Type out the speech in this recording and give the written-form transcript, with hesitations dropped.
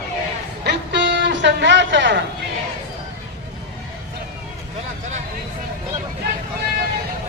भिक्खू संघाचा.